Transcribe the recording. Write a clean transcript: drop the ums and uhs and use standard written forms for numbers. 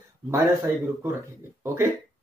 Minus I group को रखेंगे। Okay.